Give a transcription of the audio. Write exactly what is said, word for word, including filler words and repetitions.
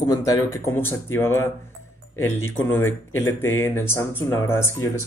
Comentario que cómo se activaba el icono de L T E en el Samsung. La verdad es que yo les